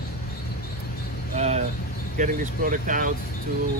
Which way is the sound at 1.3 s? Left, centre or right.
Centre.